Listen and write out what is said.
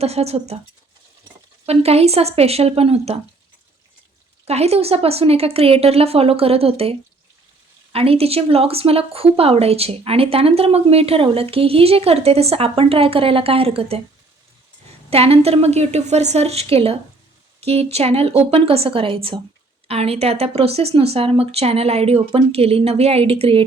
तसाच होता, पण काहीसा स्पेशल पण होता. काही दिवसापासून एका क्रिएटरला फॉलो करत होते आणि तिचे व्लॉग्स मला खूप आवडायचे आणि त्यानंतर मग मी ठरवलं की ही जे करते तसं आपण ट्राय करायला काय हरकत आहे. त्यानंतर मग यूट्यूबवर सर्च केलं की चॅनल ओपन कसं करायचं आणि त्या त्या प्रोसेसनुसार मग channel ID open केली, नवी ID create.